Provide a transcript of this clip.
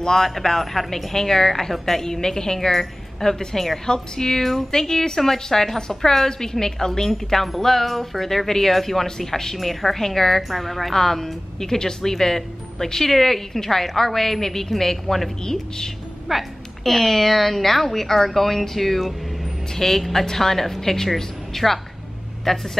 Lot about how to make a hanger. I hope that you make a hanger. I hope this hanger helps you. Thank you so much, Side Hustle Pros. We can make a link down below for their video if you want to see how she made her hanger. Right. You could just leave it like she did it. You can try it our way. Maybe you can make one of each. Right. Yeah. And now we are going to take a ton of pictures. Truck. That's the